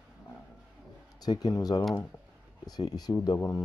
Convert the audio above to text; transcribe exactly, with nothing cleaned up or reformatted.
Ce que nous allons, c'est ici où d'abord.